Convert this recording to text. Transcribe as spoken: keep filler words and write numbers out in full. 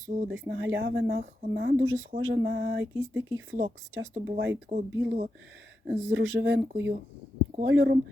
Десь на галявинах. Вона дуже схожа на якийсь дикий флокс. Часто буває такого білого з рожевинкою кольором.